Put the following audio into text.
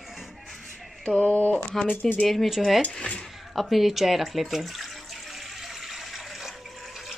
तो हम इतनी देर में जो है अपने लिए चाय रख लेते हैं।